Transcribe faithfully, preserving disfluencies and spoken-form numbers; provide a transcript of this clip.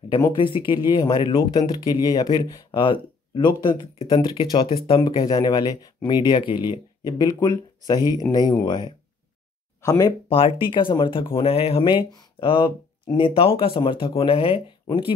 Democracy के लिए, हमारे लोकतंत्र के लिए, या फिर लोकतंत्र तंत्र के चौथे स्तंभ कहे जाने वाले मीडिया के लिए ये बिल्कुल सही नहीं हुआ है। हमें पार्टी का समर्थक होना है, हमें नेताओं का समर्थक होना है, उनकी।